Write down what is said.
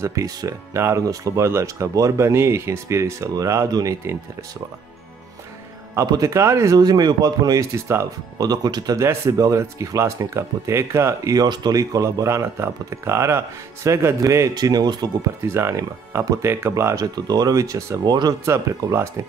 Zapisuje, narodno-oslobodilačka borba nije ih inspirisala u radu niti interesovala. Apotekari zauzimaju potpuno isti stav. Od oko 40 beogradskih vlasnika apoteka i još toliko laboranata apotekara, svega dve čine uslugu partizanima. Apoteka Blaže Todorovića sa Voždovca preko vlasnika